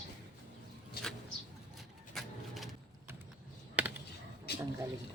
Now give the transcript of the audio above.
Tanggalin ko.